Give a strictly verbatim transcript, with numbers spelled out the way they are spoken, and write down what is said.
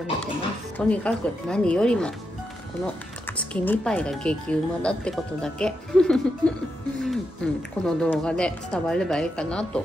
思ってます。とにかく何よりもこの月見パイが激うまだってことだけうん、この動画で伝わればいいかなと。